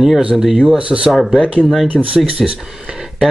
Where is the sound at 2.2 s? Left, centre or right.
Centre.